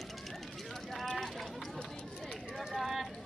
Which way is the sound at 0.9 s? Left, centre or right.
Centre.